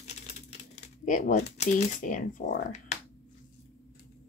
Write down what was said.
I forget what these stand for.